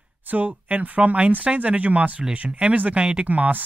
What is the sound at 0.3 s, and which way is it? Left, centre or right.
Speech, right.